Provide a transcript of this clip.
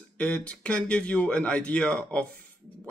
It can give you an idea of